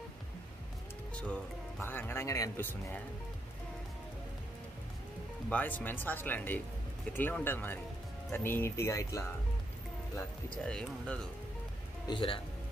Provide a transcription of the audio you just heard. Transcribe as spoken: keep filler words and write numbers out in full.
So బాగా అంగడంగడి కనిపిస్తుంది. Boys men's hostel అండి, ఇట్లనే ఉంటుంది మరి, నీట్గా ఇట్లా ఇట్లా అతికించారు, ఏం ఉండదు. చూసారా?